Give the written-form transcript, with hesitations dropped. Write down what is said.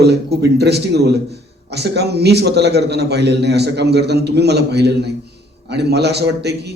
आहे, खूप interesting role आहे. असं काम मी स्वतःला करताना पाहिलेलं नाही, असं काम करताना तुम्ही मला पाहिलेलं नाही. आणि मला असं वाटतंय की.